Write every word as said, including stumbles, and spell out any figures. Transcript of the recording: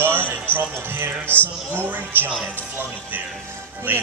Blood and crumpled hair, some gory giant flung it there.